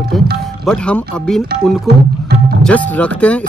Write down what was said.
करते हैं, बट हम अभी उनको जस्ट रखते हैं।